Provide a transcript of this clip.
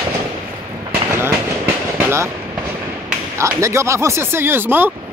Voilà, voilà. Ah, nèg yo ap avanse seryezman.